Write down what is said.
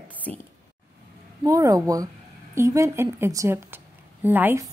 Sea. Moreover, even in Egypt, life